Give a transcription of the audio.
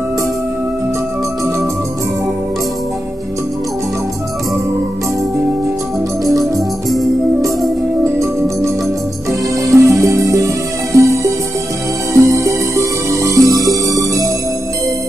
(no speech)